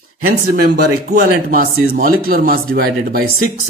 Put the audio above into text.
Hence remember, equivalent mass is molecular mass divided by 6.